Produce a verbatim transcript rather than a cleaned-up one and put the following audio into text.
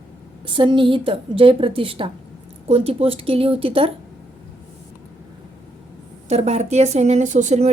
सन्निहित जय प्रतिष्ठा. कोणती पोस्ट केली होती? तर तर भारतीय सैन्याने सोशल.